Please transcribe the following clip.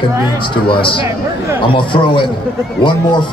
Means to us. I'm gonna throw in one more.